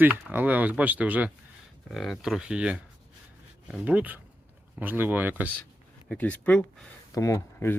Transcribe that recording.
Але ось бачите, вже трохи є бруд, можливо, якийсь пил, тому.